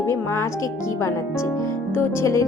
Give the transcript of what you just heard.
মা আজকে কি বানাচ্ছে। তো ছেলের।